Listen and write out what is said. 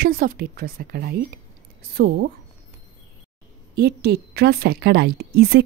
Of tetrasaccharide. So, a tetrasaccharide is a